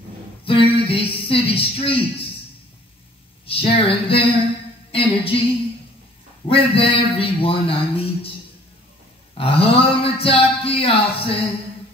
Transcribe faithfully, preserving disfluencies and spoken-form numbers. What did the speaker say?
Through these city streets, sharing their energy with everyone I meet. Aho Mataki Ase.